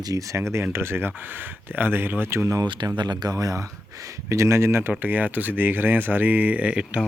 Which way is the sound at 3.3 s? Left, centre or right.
Right.